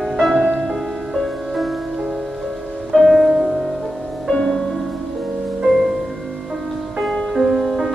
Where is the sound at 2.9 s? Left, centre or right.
Centre.